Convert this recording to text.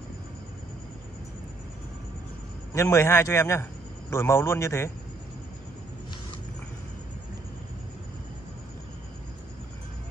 Nhân 12 cho em nhá. Đổi màu luôn như thế.